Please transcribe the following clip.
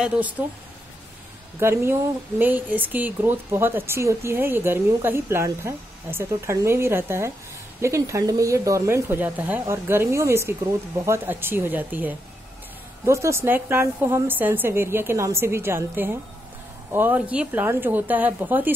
दोस्तों, गर्मियों में इसकी ग्रोथ बहुत अच्छी होती है। ये गर्मियों का ही प्लांट है, ऐसे तो ठंड में भी रहता है, लेकिन ठंड में ये डोरमेंट हो जाता है और गर्मियों में इसकी ग्रोथ बहुत अच्छी हो जाती है। दोस्तों, स्नेक प्लांट को हम सेंसेवेरिया के नाम से भी जानते हैं और ये प्लांट जो होता है बहुत ही